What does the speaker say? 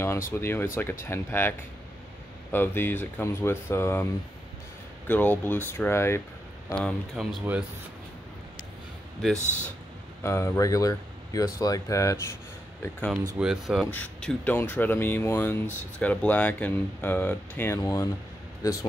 Honest with you, it's like a 10-pack of these. It comes with good old Bluestripe. Comes with this regular U.S. flag patch. It comes with two Don't Tread on Me ones. It's got a black and tan one. This